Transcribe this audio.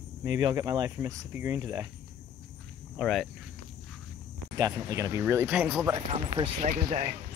Maybe I'll get my life for Mississippi Green today. All right. Definitely gonna be really painful, but I found the first snake of the day.